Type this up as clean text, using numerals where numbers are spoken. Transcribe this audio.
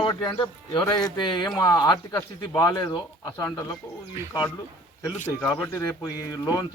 కాబట్టి అంటే ఎవరైతే ఏం ఆర్థిక స్థితి బాగాలేదో అసంటలకు ఈ కార్డులు చెల్లుతాయి. కాబట్టి రేపు ఈ లోన్స్.